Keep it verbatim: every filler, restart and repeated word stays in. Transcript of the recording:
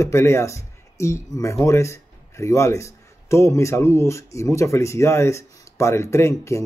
Peleas y mejores rivales. Todos mis saludos y muchas felicidades para el Tren, quien